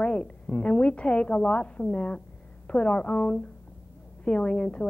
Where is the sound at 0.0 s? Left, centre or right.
Centre.